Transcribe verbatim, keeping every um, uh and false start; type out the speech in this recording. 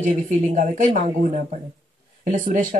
જેવી ફિલિંગ આવે, કંઈ માંગવું ના પડે. એટલે સુરેશ.